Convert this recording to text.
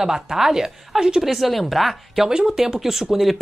Batalha, a gente precisa lembrar que ao mesmo tempo que o Sukuna ele